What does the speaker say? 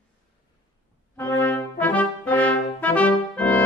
(no speech)